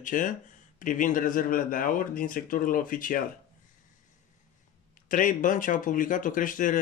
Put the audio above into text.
Privind rezervele de aur din sectorul oficial. Trei bănci au publicat o creștere.